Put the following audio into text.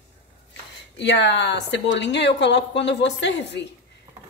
E a cebolinha eu coloco quando eu vou servir.